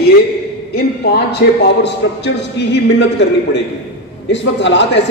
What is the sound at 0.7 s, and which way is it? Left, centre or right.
Speech, left.